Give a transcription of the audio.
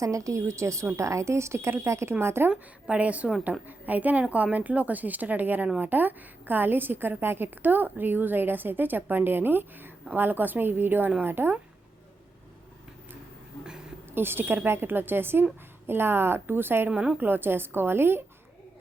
అనేది యూజ్ చేస్తూ ఉంటాం. అయితే ఈ స్టిక్కర్ ప్యాకెట్లు మాత్రం పడేస్తూ ఉంటాం. అయితే నేను కామెంట్లో ఒక సిస్టర్ అడిగారనమాట, ఖాళీ స్టిక్కర్ ప్యాకెట్తో రీయూజ్ ఐడియాస్ అయితే చెప్పండి అని. వాళ్ళ కోసం ఈ వీడియో అనమాట. ఈ స్టిక్కర్ ప్యాకెట్లు వచ్చేసి ఇలా టూ సైడ్ మనం క్లోజ్ చేసుకోవాలి.